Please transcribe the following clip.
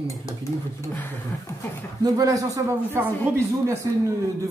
Donc la pilule, faut. Donc voilà, sur ça, on va vous faire un gros bisou. Merci de